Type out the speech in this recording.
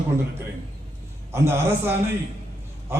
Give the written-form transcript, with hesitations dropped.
கொண்டிருக்கிறேன். அந்த அரசாணை.